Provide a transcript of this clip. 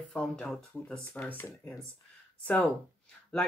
Found out who this person is. So, like.